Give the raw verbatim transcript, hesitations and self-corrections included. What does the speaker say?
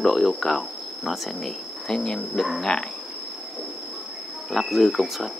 Độ yêu cầu nó sẽ nghỉ. Thế nên đừng ngại lắp dư công suất.